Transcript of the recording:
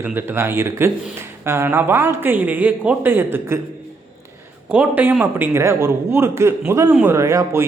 இருந்துட்டு தான் இருக்குது. நான் வாழ்க்கையிலேயே கோட்டயம் அப்படிங்கிற ஒரு ஊருக்கு முதல் முறையாக போய்.